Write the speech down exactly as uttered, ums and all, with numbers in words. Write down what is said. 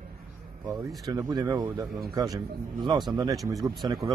Pa iskreno da budem, evo da vam kažem, znao sam da nećemo izgubiti sa nekom.